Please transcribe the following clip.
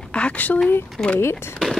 Actually, wait.